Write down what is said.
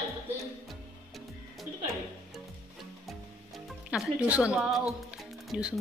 അതാ ജ്യൂസ് വന്നു, ജ്യൂസ്.